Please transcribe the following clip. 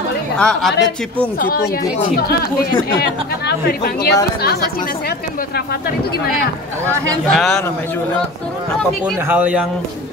Ah, update Cipung, Cipung, Cipung. BNN kan apa dipanggil terus A ngasih nasihat kan buat Rafathar itu gimana? Ya namanya juga apapun hal yang